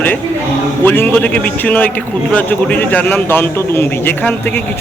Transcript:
কলিঙ্গ থেকে বিচ্ছিন্ন একটি ক্ষুদ্র রাজ্য গঠিত যার নাম দন্তদুম্ভি, যেখান থেকে কিছু।